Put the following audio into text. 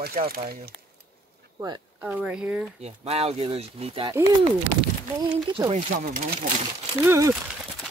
Watch out by you. What? Oh, right here? Yeah, my alligators can eat that. Ew. Man, get the... Bring some home for me.